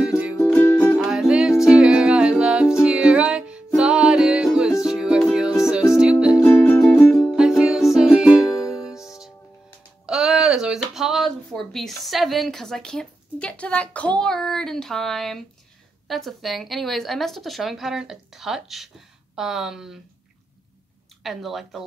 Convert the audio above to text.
do. I lived here, I loved here, I thought it was true. I feel so stupid. I feel so used. There's always a pause before B7 because I can't get to that chord in time. That's a thing. Anyways, I messed up the strumming pattern a touch. And the